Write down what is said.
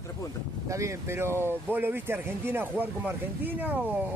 Tres puntos. Está bien, pero ¿vos lo viste a Argentina jugar como Argentina o